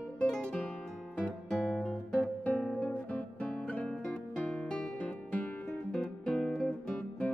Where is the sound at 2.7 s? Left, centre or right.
Left.